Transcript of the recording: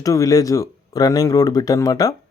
To village running road bit అనమాట.